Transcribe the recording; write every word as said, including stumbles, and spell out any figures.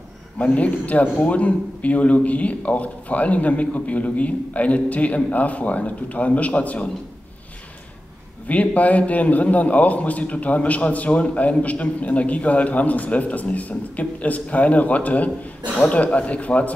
Man legt der Bodenbiologie, auch vor allen Dingen der Mikrobiologie, eine T M R vor, eine Totalmischration. Wie bei den Rindern auch, muss die Totalmischration einen bestimmten Energiegehalt haben, sonst läuft das nicht. Sonst gibt es keine Rotte, Rotte adäquat.